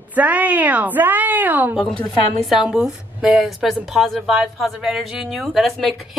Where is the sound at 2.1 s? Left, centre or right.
Centre.